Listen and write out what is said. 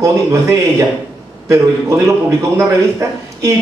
Connie no es de ella, pero Connie lo publicó en una revista y